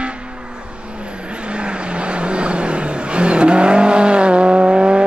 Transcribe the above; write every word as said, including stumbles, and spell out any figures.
(no speech)